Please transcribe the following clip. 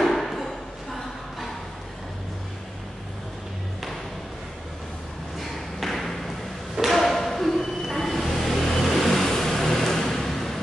6、8、6、8。